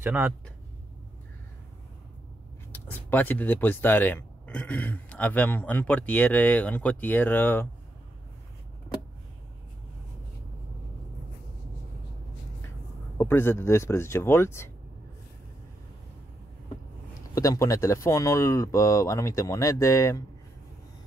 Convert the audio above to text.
Spații de depozitare avem în portiere, în cotieră. O priză de 12 volți. Putem pune telefonul, anumite monede.